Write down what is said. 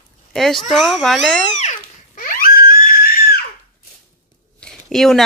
Esto, ¿vale? Y una.